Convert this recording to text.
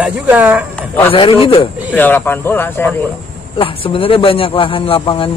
Juga. Oh, sharing itu? Ya, lapangan bola sharing. Lah, sebenarnya banyak lahan lapangan.